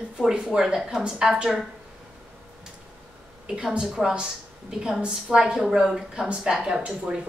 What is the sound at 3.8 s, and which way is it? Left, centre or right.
A woman's voice, centre.